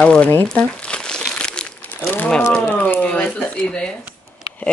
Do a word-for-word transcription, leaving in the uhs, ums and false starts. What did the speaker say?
Bonita. Déjame abrirla. Oh, sus ideas.